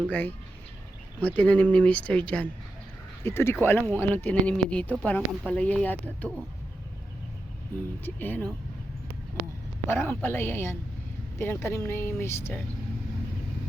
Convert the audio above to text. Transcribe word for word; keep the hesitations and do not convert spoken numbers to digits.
Malunggay. Mga tinanim ni Mister Jan. Ito di ko alam kung anong tinanim niya dito. Parang ampalaya yata to. Oh. Hmm, ayan oh. Oh, parang ampalaya yan. Pinagtanim ni Mister.